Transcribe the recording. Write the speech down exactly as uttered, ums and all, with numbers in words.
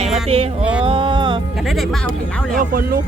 ว่าติโอ้ ก็ได้ได้มาเอาให้เราแล้ว โอ้คนลุก